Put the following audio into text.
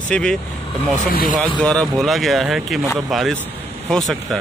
वैसे भी मौसम विभाग द्वारा बोला गया है कि मतलब बारिश हो सकता है।